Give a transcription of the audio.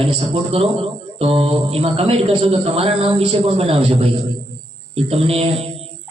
Support કરો તો એમાં કમેન્ટ કરશો તો તમારા નામ વિશે પણ બનાવશે ભાઈ. એ તમને.